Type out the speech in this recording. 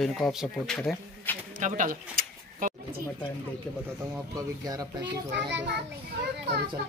इनको आप सपोर्ट करें। मैं टाइम देख के बताता हूँ आपको, अभी 11:35 हो रहा है दोस्तों। अभी चलते।